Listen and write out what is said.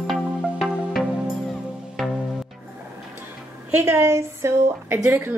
Hey guys, so I did a